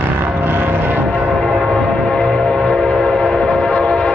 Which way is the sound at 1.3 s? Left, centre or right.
Centre.